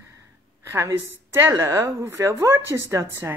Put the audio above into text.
Gaan we eens tellen hoeveel woordjes dat zijn.